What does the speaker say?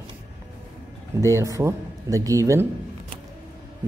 Therefore, the given.